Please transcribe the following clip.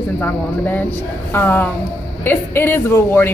Since I'm on the bench. It is rewarding.